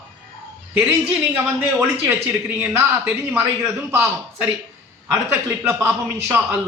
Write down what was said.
தெரிஞ்சு நீங்க வந்து ஒளிச்சு வச்சிருக்கிறீங்கன்னா தெரிஞ்சு மறைக்கிறதும் பாவம். சரி, அடுத்த கிளிப்ல பார்ப்போம் இன்ஷா அல்லாஹ்.